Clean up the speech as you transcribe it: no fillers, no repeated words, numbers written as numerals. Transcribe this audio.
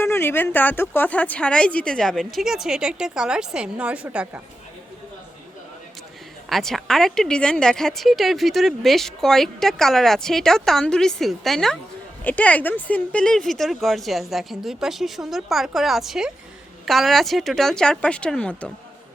জন্য নেবেন তারা তো কথা ছাড়াই জিতে যাবেন, ঠিক আছে? এটা একটা কালার, সেম 900 টাকা। আচ্ছা, আর একটা ডিজাইন দেখাচ্ছি, এটার ভিতরে বেশ কয়েকটা কালার আছে। এটাও তান্দুরি সিল্ক, তাই না? এটা একদম সিম্পলের ভিতর গর্জিয়াস। দেখেন দুই পাশেই সুন্দর পার করা আছে, কালার আছে টোটাল 4-5টার মতো।